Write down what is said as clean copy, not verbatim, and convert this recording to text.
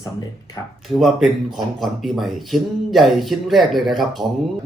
สำเร็จครับ ถือว่าเป็นของขวัญปีใหม่ ชิ้นใหญ่ชิ้นแรกเลยนะครับ ของ